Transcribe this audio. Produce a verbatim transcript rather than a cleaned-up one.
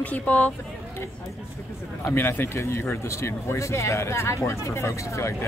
People. I mean, I think you heard the student voices that it's important for folks to feel like they